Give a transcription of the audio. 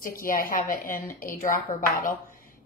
Sticky. I have it in a dropper bottle.